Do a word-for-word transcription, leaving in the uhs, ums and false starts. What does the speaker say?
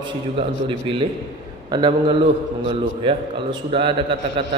Opsi juga untuk dipilih. Anda mengeluh, mengeluh ya. Kalau sudah ada kata-kata.